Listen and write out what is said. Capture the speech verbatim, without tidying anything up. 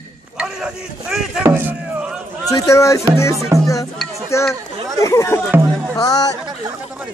我らについてまいられよ。ついてます。ついてついてついて。はい。